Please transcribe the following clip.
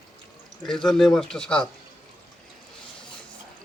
এই জন্য এই মাছটা স্বাদ।